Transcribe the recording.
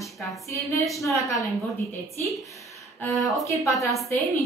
Չկա։ Սիրելիներս, շնորհակալ եմ, որ դիտեցիք։ Ովքեր պատրաստ են,